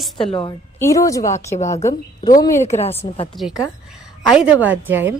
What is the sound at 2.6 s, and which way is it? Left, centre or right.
Speech, left.